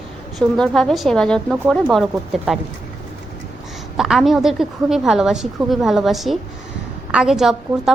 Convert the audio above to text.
সুন্দরভাবে সেবা যত্ন করে বড় করতে পারি। তা আমি ওদেরকে খুবই ভালোবাসি, খুবই ভালোবাসি। আগে জব করতাম।